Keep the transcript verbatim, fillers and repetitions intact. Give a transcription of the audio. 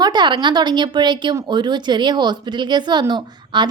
ഇങ്ങോട്ട് ഇറങ്ങാൻ തുടങ്ങിയപ്പോഴേക്കും ഒരു ചെറിയ ഹോസ്പിറ്റൽ കേസ് വന്നു. അത്.